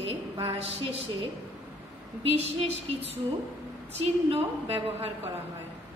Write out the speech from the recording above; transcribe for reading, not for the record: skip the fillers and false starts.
বা শেষে বিশেষ কিছু চিহ্ন ব্যবহার করা হয়।